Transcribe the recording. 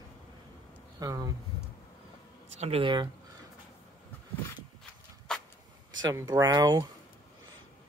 It's under there. Some brow.